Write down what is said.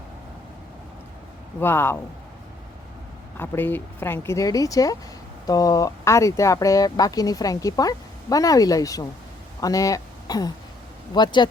વાવ, આપણી ફ્રેન્કી રેડી છે. તો આ રીતે આપણે બાકીની ફ્રેન્કી પણ બનાવી લઈશું અને વચ્ચે.